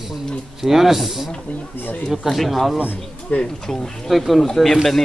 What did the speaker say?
Señores, yo casi no hablo. Mucho gusto. Estoy con ustedes. Bienvenido.